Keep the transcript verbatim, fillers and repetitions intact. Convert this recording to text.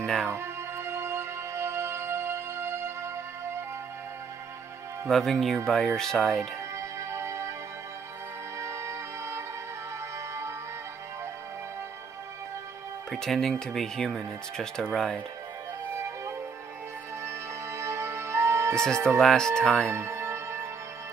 Now. Loving you by your side. Pretending to be human, it's just a ride. This is the last time.